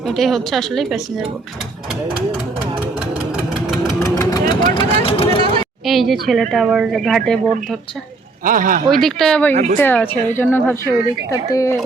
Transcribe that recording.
এটাই হচ্ছে আসলে প্যাসেঞ্জার বোট। এই যে ছেলেটা আবার ঘাটে বোট ধরছে। ওই দিকটায় আবার ইটতে আছে, ওই জন্য ভাবছি ওই দিকটাতে।